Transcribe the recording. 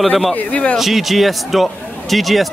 Follow them up. We will. GGS.